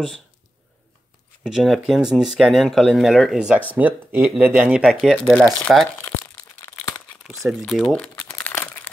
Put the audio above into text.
John Hopkins, Niskanen, Colin Miller et Zach Smith. Et le dernier paquet de la SPAC pour cette vidéo.